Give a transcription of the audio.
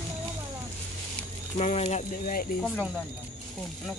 Mama lap deh right there. Come down, down, down. Come. No.